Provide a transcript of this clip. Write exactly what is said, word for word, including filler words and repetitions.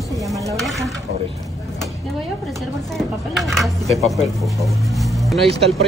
Se llama la oreja. Oreja. Le voy a ofrecer bolsa de papel o de plástico. De papel, por favor. Bueno, ahí está el precio.